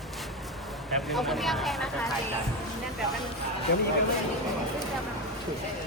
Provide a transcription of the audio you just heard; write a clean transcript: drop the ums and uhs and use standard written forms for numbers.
ขอบคุณพี่แพงนะคะเจนั่นแบบนั้น เดี๋ยวมี